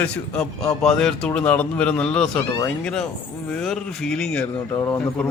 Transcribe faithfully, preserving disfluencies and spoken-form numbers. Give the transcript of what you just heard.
ആ പാതയോരത്തൂടെ നടന്നു വരാൻ നല്ല രസം കേട്ടോ. ഭയങ്കര വേറൊരു ഫീലിംഗ് ആയിരുന്നു കേട്ടോ അവിടെ വന്നപ്പോൾ.